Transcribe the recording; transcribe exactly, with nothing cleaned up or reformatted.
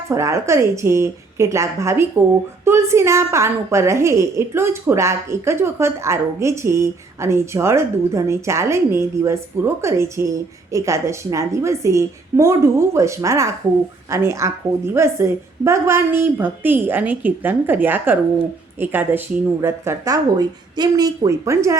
ફરાળ કરે છે. કેટલાક ભાવિકો તુલસીના પાન ઉપર રહે એટલો જ ખોરાક એક જ વખત આરોગે છે અને જળ, દૂધ અને ચા લઈને દિવસ પૂરો કરે છે. એકાદશીના દિવસે મોઢું વશમાં રાખવું અને આખો દિવસ ભગવાનની ભક્તિ અને કીર્તન કર્યા કરવું. એકાદશીનું વ્રત કરતા હોય તેમણે કોઈ પણ.